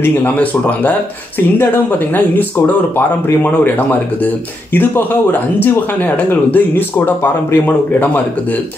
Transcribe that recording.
Building எல்லாமே சொல்றாங்க. So இந்த இடம் பார்த்தீங்கன்னா யுனெஸ்கோட ஒரு பாரம்பரியமான ஒரு இடமா இருக்குது. இது போக ஒரு 5 வகையான இடங்கள் வந்து யுனெஸ்கோட பாரம்பரியமான ஒரு இடமா இருக்குது.